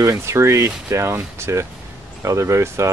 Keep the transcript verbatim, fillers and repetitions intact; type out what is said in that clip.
And three down to, well, they're both uh,